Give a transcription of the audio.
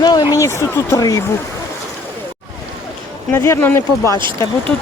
Дали мені всю тут рибу. Навірно, не побачите, бо тут.